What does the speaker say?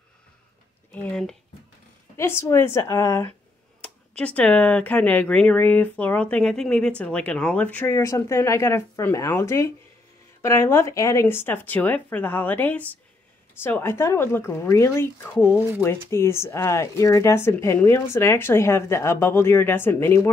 And this was just a kind of greenery floral thing. I think maybe it's like an olive tree or something. I got it from Aldi. But I love adding stuff to it for the holidays. So I thought it would look really cool with these iridescent pinwheels. And I actually have the bubbled iridescent mini